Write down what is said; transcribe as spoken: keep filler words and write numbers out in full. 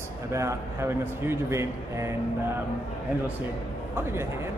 About having this huge event, and um, Angela said, "I'll give you a hand."